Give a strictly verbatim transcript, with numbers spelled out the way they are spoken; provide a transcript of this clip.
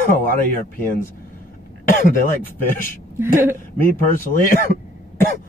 A lot of Europeans, they like fish. Me personally,